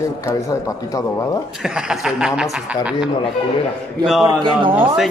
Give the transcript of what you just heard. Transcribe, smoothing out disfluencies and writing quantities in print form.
Cabeza de papita adobada. Eso nada más está riendo la culera. No, no, no.